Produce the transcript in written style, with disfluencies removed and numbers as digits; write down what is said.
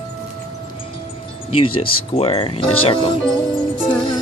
Use the square in the circle.